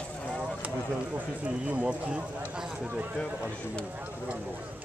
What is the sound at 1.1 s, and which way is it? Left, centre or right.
Speech, right.